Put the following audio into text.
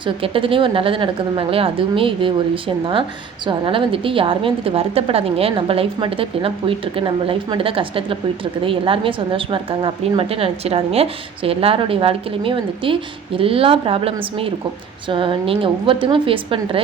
So கெட்டதுலேயும் ஒரு நல்லது நடக்குதுமாங்களே, அதுவுமே இது ஒரு விஷயந்தான். ஸோ அதனால் வந்துட்டு யாருமே வந்துட்டு வருத்தப்படாதீங்க. நம்ம லைஃப் மட்டும் தான் இப்படிலாம் போயிட்டுருக்கு, நம்ம லைஃப் மட்டும் தான் கஷ்டத்தில் போயிட்டுருக்குது, எல்லாருமே சந்தோஷமாக இருக்காங்க அப்படின்னு மட்டும் நினச்சிடாதீங்க. ஸோ எல்லாருடைய வாழ்க்கையிலுமே வந்துட்டு எல்லா ப்ராப்ளம்ஸுமே இருக்கும். ஸோ நீங்கள் ஒவ்வொருத்தங்களும் ஃபேஸ் பண்ணுற